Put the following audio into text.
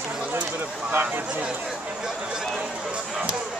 A little bit of backward movement.